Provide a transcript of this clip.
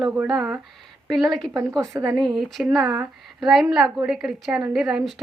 కూడా పిల్లలకి పనికి వస్తుందని చిన్న రైమ్ లాగా కూడా ఇక్కడ ఇచ్చానండి. రైమ్.